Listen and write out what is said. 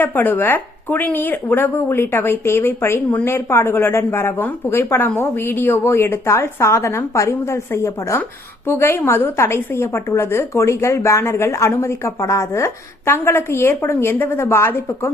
படுவர். குடிநீர், உணவு உள்ளிட்டவை தேவைப்படின் முன்னேற்பாடுகளுடன் வரவும். புகைப்படமோ வீடியோவோ எடுத்தால் சாதனம் பறிமுதல் செய்யப்படும். புகை, மது தடை செய்யப்பட்டுள்ளது. கொடிகள், பேனர்கள் அனுமதிக்கப்படாது. தங்களுக்கு ஏற்படும் எந்தவித பாதிப்புக்கும்